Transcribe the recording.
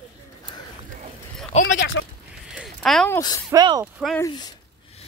Oh my gosh, I almost fell, friends.